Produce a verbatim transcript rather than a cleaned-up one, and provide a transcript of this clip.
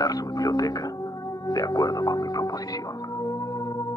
Su biblioteca, de acuerdo con mi proposición.